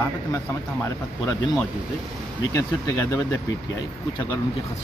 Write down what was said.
पे तो मैं समझता हूँ हमारे पास पूरा दिन मौजूद है। We can sit together with the PTI। कुछ अगर उनके।